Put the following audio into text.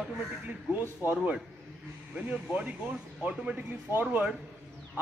Automatically goes forward. When your body goes automatically forward,